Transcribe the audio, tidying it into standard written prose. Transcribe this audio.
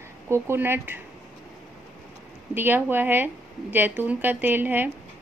Coconut दिया हुआ है, जैतून का तेल है।